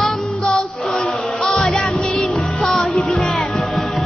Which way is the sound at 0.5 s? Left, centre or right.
Centre.